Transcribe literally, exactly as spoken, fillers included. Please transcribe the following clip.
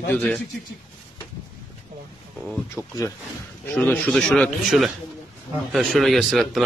Gidiyordu ya. Çık çık çık. Oo, çok güzel. Şurada şurada şurada tut şöyle. Ha, şöyle gel Selahattin.